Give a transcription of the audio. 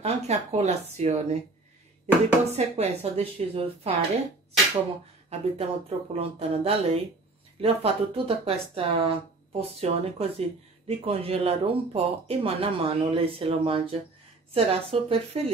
Anche a colazione. E di conseguenza ho deciso di fare, siccome abitiamo troppo lontano da lei, le ho fatto tutta questa pozione così li congelerò un po' e mano a mano lei se lo mangia. Sarà super felice.